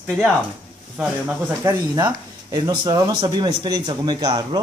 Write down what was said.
Speriamo di fare una cosa carina, è la nostra prima esperienza come carro.